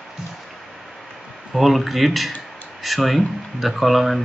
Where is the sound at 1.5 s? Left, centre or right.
Centre.